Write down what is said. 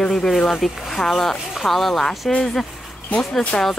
Really, really love the Kala lashes. Most of the styles